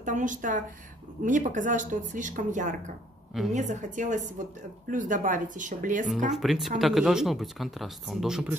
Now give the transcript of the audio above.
Потому что мне показалось, что вот слишком ярко. И мне захотелось вот плюс добавить еще блеска. Ну, в принципе, так и должно быть, контраст. Он должен.